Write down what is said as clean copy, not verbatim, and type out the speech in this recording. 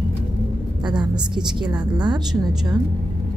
Dadamiz kech keladilar, shuning uchun.